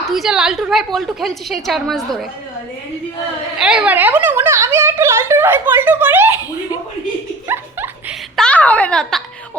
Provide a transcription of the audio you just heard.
তুই যে লালটুর ভাই পল্টু খেলছিস এই 4 মাস ধরে। এইবার এমন আমি একটা লালটুর ভাই পল্টু করি, তা হবে না। তা।